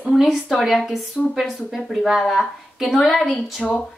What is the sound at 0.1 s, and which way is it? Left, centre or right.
A woman's voice, centre.